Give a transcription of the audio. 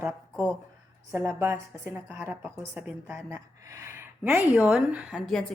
Harap ko sa labas kasi nakaharap ako sa bintana. Ngayon, andiyan si